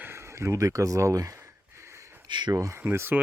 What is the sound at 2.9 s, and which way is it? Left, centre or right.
Speech, right.